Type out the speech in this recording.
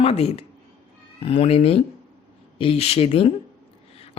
আমাদের মনে নেই এই সেদিন।